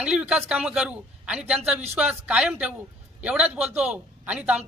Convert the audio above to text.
चांगली विकास कामं करू आणि त्यांचा विश्वास कायम ठेवू, एवढाच बोलतो आणि थांबतो.